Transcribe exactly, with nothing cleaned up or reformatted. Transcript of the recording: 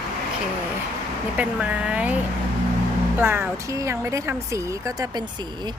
โอเค นี่เป็นไม้ เปล่าที่ยังไม่ได้ทำสีก็จะเป็นสี